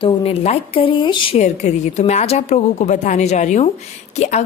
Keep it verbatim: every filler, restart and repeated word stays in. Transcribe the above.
तो उन्हें लाइक करिए, शेयर करिए। तो मैं आज आप लोगों को बताने जा रही हूँ कि।